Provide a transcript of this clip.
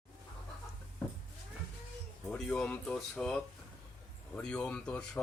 Hari ওম তৎসৎ, Hari ওম তৎসৎ।